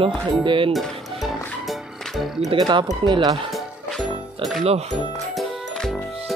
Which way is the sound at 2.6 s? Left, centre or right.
Right.